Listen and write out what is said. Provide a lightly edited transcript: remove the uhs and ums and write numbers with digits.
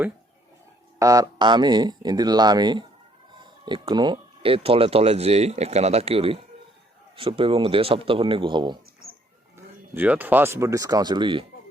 Ar ami indi lami ikkunu ei tole tole jei ekkena dakke guri suppebong de Saptaparni guhabo. Jiyot first Buddhist Council oye.